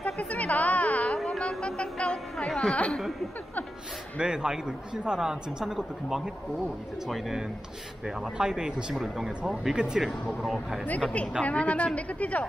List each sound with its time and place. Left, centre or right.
0.0 s a sound: centre
1.1 s music: centre
1.6 s music: centre
2.3 s a woman's voice: centre
4.2 s a man's voice: centre
11.4 s speech: left